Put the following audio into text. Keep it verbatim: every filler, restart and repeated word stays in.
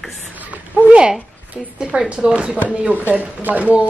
Oh yeah. These are different to the ones we got in New York. They're like more